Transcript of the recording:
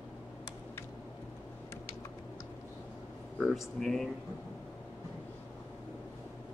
First name.